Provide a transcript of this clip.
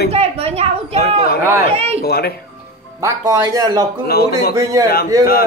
Kết với nhau cho. Rồi, cố gắng đi. Bác coi nha, Lộc cứ uống đi Vinh nha.